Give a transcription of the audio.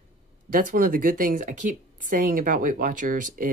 That's one of the good things I keep saying about Weight Watchers.